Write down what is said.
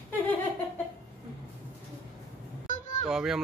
तो अभी हम।